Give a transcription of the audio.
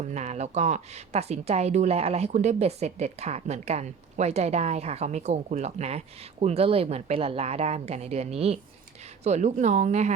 ำนาญแล้วก็ตัดสินใจดูแลอะไรให้คุณได้เบ็ดเสร็จเด็ดขาดเหมือนกัน ไว้ใจได้ค่ะ เขาไม่โกงคุณหรอกนะ คุณก็เลยเหมือนไปหลั่นล้าได้เหมือนกันในเดือนนี้ ส่วนลูกน้องนะคะ